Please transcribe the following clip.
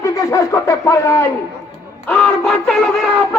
শেষ করতে পারে নাই। আর বাচ্চা লোকেরা।